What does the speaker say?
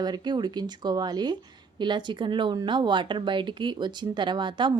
వరకు ఉడికించుకోవాలి. ఇలా చికెన్లో ఉన్న వాటర్ బయటికి వచ్చిన తర్వాత.